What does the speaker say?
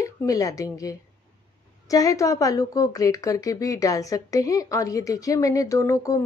मिला देंगे। चाहे तो आप आलू को ग्रेट करके भी डाल सकते हैं। और ये देखिए मैंने दोनों को